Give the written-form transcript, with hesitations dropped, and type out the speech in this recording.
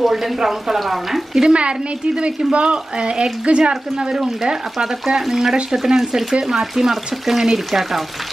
Golden brown colour ആവണേ. ഇത് marinate ചെയ്ത് വെക്കുമ്പോൾ എഗ്ഗ് ചേർക്കുന്നവരും ഉണ്ട്. അപ്പോൾ അതൊക്കെ നിങ്ങളുടെ ഇഷ്ടത്തിനനുസരിച്ച് മാറ്റി മറിച്ചൊക്കെ ഇങ്ങനെ ഇരിക്കാം കേട്ടോ.